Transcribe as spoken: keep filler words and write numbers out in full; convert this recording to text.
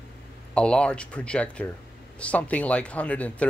A large projector, something like one hundred thirty.